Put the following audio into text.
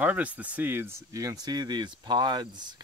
Harvest the seeds, you can see these pods.